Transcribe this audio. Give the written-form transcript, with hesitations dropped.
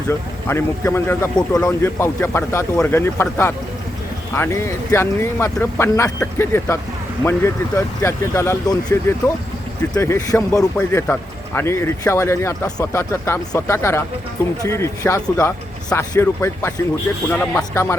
आणि मुख्यमंत्र्यांचा फोटो लावून जे पावत्या फाडतात, वर्गणी फाडतात आणि त्यांनी मात्र 50% देतात. म्हणजे तिथं त्याचे दलाल 200 देतो, तिथं हे 100 रुपये देतात. आणि रिक्षावाल्यांनी आता स्वतःचं काम स्वतः करा. तुमची रिक्षासुद्धा 700 रुपयात पासिंग होते. कुणाला मस्का मारा.